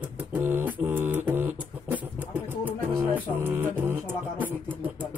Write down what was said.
Apa turune wis ra iso, kan musala karo witi.